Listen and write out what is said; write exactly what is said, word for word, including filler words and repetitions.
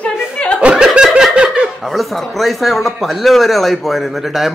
അവള് സർപ്രൈസ് ആയി അവളുടെ പല്ല് വരെ ഇളകി പോയത്. എന്നിട്ട്.